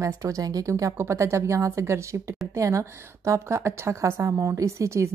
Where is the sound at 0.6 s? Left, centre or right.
Right.